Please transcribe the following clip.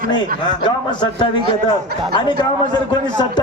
नाही. गावमा सट्टा बी घेतात आणि गावमा जर कोणी सट्टा.